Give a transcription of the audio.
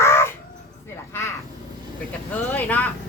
นี่แหละค่ะ เป็นกระเทยเนาะ